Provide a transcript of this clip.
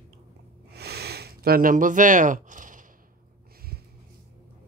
That number there.